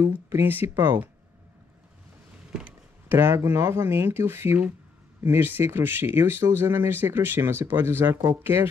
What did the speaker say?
Principal. Trago novamente o fio Mercê Crochê. Eu estou usando a Mercê Crochê, mas você pode usar qualquer